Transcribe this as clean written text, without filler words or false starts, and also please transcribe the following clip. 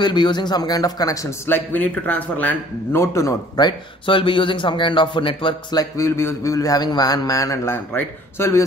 We'll be using some kind of connections, like we need to transfer LAN node to node, right? So we'll be using some kind of networks, like we will be having WAN, MAN and LAN, right? So we'll be